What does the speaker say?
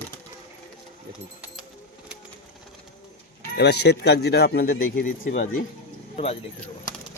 দেখুন, এবার শ্বেত কাগজিটা আপনাদের দেখিয়ে দিচ্ছি। বাজি বাজি দেখিয়ে দেবো।